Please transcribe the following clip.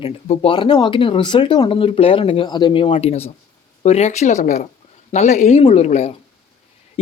ഇപ്പോൾ പറഞ്ഞ വാക്കിന് റിസൾട്ട് കൊണ്ടുവന്നൊരു പ്ലെയർ ഉണ്ടെങ്കിൽ അത് എമി മാർട്ടീനസാണ്. ഒരു രക്ഷയില്ലാത്ത പ്ലെയറാണ്, നല്ല എയിമുള്ളൊരു പ്ലെയറാണ്.